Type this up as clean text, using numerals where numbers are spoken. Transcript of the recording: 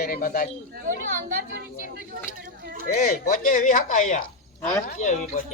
રે કદાચ. એ બોચે એવી હકાયા. હા? એવી બોચે.